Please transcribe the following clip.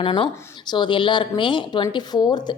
பண்ணணும். ஸோ அது எல்லாருக்குமே 24th.